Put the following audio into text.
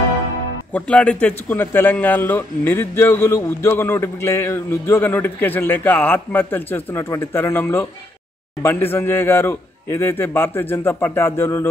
కొట్లాడి తెచ్చుకున్న తెలంగాణలో నిరుద్యోగులు ఉద్యోగ నోటిఫికేషన్ లేక ఆత్మహత్యలు చేస్తున్నటువంటి తరుణంలో బండి సంజయ్ గారు ఏదైతే భారతీయ జనతా పార్టీ ఆధ్వర్యంలో.